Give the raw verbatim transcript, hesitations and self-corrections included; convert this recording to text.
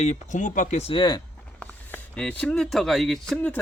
이 고무 바켓에 십 리터가 이게 십 리터.